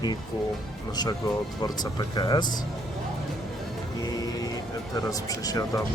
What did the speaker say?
Naszego dworca PKS i teraz przesiadam.